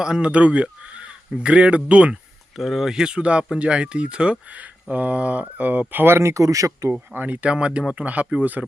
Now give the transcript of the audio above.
अन्नद्रव्य ग्रेड 2, तर हे सुद्धा आपण जे आहे ते इथं फवारणी करू शकतो आणि त्या माध्यमातून हा पिवळसर.